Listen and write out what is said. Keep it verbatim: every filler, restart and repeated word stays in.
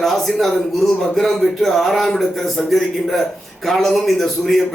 ராசிநாதன் குரு வக்ரம் பெற்று ஆறாம் இடத்தில் சஞ்சரிக்கின்ற காலமும் இந்த சூரிய.